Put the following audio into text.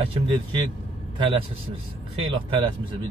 Həkim dedi ki, tələsirsiniz. Xeyli vaxt tələsmisiniz.